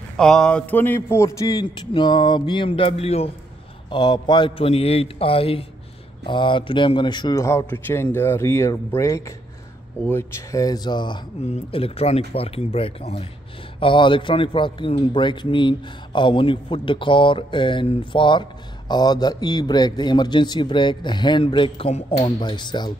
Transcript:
2014 BMW 528i. Today I'm going to show you how to change the rear brake, which has a electronic parking brake on it. Electronic parking brakes mean when you put the car in park, the e-brake, the emergency brake, the hand brake come on by itself.